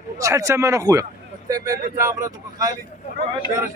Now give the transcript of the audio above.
شحال الثمن أخويا؟ الثمن اللي تامرتك خالي.